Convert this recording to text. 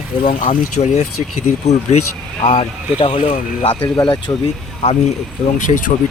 এবং আমি চলে এসেছি খিদিরপুর ব্রিজ। আর এটা হলো রাতের বেলার ছবি। আমি এবং সেই ছবি।